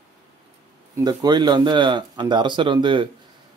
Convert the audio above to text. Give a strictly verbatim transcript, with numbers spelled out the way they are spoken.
இந்த கோயிலில் வந்து அந்த அரசர் வந்து.